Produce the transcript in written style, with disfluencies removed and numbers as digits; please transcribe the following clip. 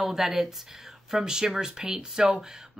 That it's from Shimmerz Paint. So